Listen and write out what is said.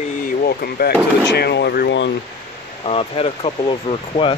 Hey, welcome back to the channel, everyone. I've had a couple of requests.